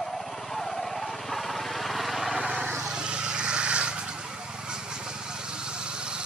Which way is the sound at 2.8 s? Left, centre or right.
Right.